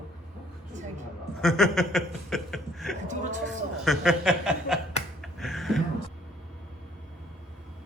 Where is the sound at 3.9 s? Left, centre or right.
Centre.